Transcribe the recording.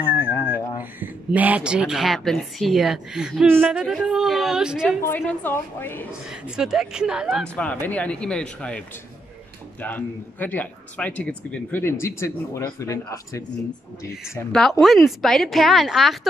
Ja. Magic happens here. Wir freuen uns auf euch. Es wird der Knaller. Und zwar, wenn ihr eine E-Mail schreibt, dann könnt ihr 2 Tickets gewinnen für den 17. oder für den 18. Dezember. Bei uns, beide Perlen. Achtung.